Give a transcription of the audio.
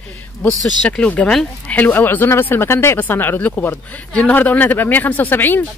بصوا الشكل والجمال حلو قوي. اعذرونا بس المكان ضيق، بس هنعرض لكم برده. دي النهارده قلنا هتبقى 175.